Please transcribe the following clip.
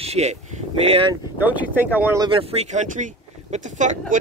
Shit, man. Don't you think I want to live in a free country? What the fuck?